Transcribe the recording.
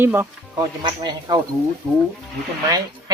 นี่บอก เขาจะมัดไว้ให้เข้าถูถูถูต้นไม้